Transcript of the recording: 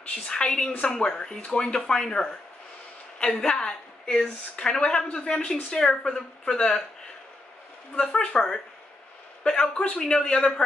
She's hiding somewhere. He's going to find her. And that is kind of what happens with Vanishing Stair for the first part. But of course we know the other part.